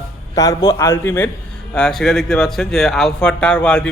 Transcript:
Turbo ultimate, সেটা দেখতে পাচ্ছেন যে আলফা টার্বো।